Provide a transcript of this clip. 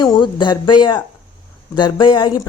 ನೀವು ದರ್ಬೆಯಾಗಿ.